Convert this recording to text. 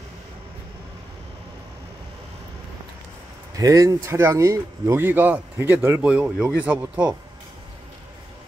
밴 차량이 여기가 되게 넓어요. 여기서부터.